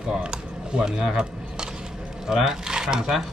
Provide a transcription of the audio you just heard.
ก็คั่วเนื้อครับ เอาละข้างซะ